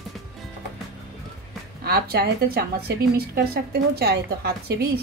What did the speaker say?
आप चाहे तो चम्मच से भी मिक्स कर सकते हो, चाहे तो हाथ से भी।